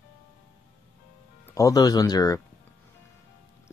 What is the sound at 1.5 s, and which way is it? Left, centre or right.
Speech, centre.